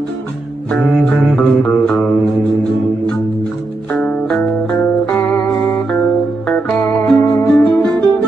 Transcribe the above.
(no speech)